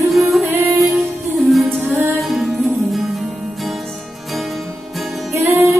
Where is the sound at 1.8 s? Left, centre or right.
Right.